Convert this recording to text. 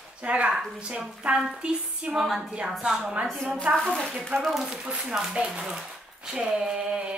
Cioè, raga, c'è tantissimo ghiaccio, mantiene un sacco perché è proprio come se fosse una bag. Cioè,